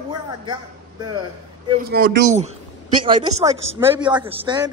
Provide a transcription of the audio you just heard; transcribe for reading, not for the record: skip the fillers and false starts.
Where I got the, it was gonna do big, like this, like maybe like a standard.